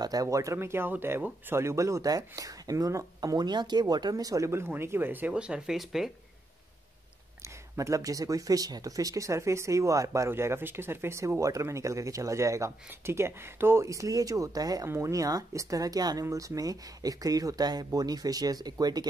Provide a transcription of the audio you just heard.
जाता है। वाटर में क्या होता है, वो सॉल्यूबल होता है। अमोनिया के वाटर में सॉल्यूबल होने की वजह से वो सरफेस पे, मतलब जैसे कोई फिश है तो फिश के सरफेस से ही वो आर पार हो जाएगा, फिश के सरफेस से वो वाटर में निकल करके चला जाएगा, ठीक है। तो इसलिए जो होता है अमोनिया इस तरह के एनिमल्स में एक्सक्रीट होता है, बोनी fishes, aquatic.